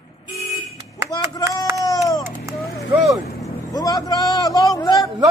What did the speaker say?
Bubagra! Jai! Bubagra long live!